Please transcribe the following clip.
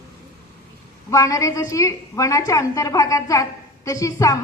वानरे जशी वनाच्या अंतर्भागात जात तशी.